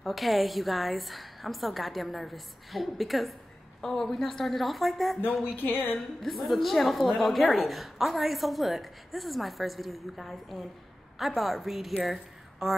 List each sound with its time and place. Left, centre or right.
0.0 s a woman's voice: centre
5.6 s speech: left
6.2 s a woman's voice: centre